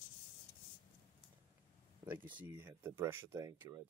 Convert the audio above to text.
Like you see, you have the pressure tank right.